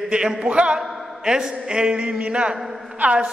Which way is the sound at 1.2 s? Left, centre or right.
Centre.